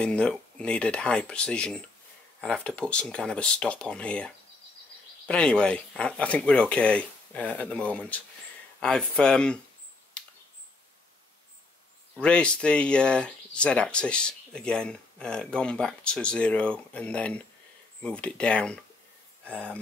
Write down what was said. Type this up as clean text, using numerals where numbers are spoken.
That needed high precision, I'd have to put some kind of a stop on here. But anyway, I think we're okay at the moment. I've raised the z-axis again, gone back to 0 and then moved it down.